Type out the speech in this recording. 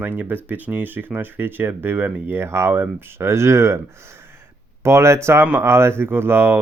Najniebezpieczniejszych na świecie. Byłem, jechałem, przeżyłem. Polecam, ale tylko dla